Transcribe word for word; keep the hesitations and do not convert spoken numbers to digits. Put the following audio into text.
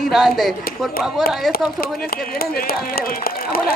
Grande. Por favor, a estos jóvenes que vienen de tan lejos. I wanna